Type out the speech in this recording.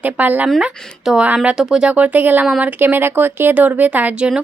পারলাম না। তো আমরা তো পূজা করতে গেলাম, আমার ক্যামেরা কে ধরবে, তার জন্য।